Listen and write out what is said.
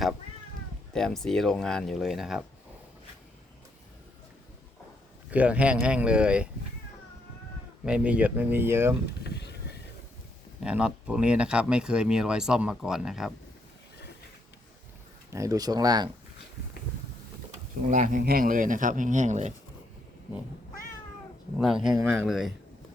ครับ แต้มสีโรงงานอยู่เลยนะครับ เครื่องแห้งๆเลย ไม่มีหยดไม่มีเยิ้ม เนี่ยน็อตพวกนี้นะครับ ไม่เคยมีรอยซ่อมมาก่อนนะครับ ให้ดูช่วงล่าง ช่วงล่างแห้งๆเลยนะครับ แห้งๆเลย นี่ ช่วงล่างแห้งมากเลย